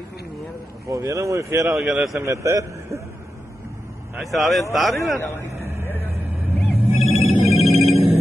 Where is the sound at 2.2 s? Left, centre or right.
Right.